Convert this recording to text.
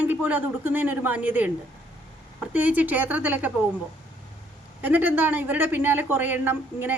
പോലും അത് ഉടുക്കുന്നതിനൊരു മാന്യതയുണ്ട്, പ്രത്യേകിച്ച് ക്ഷേത്രത്തിലൊക്കെ പോകുമ്പോൾ. എന്നിട്ടെന്താണ് ഇവരുടെ പിന്നാലെ കുറേ എണ്ണം ഇങ്ങനെ.